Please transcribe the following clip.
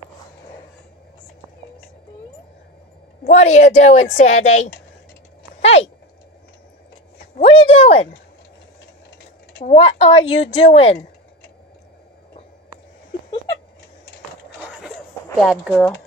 Excuse me? What are you doing, Sandy? Hey! What are you doing? What are you doing? Bad girl.